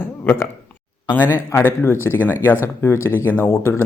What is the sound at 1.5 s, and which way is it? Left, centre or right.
A man's voice, left.